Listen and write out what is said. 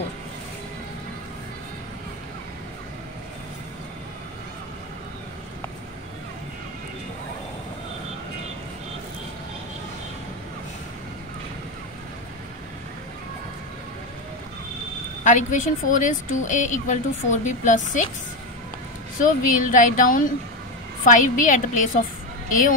Our equation 4 is 2a equal to 4b plus 6. So we'll write down 5b at the place of a.